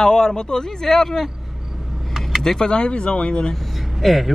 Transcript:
Hora, motorzinho zero, né? Você tem que fazer uma revisão ainda, né? É, eu